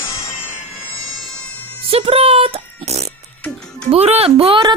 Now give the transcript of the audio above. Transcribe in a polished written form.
Sprout. Bu arada.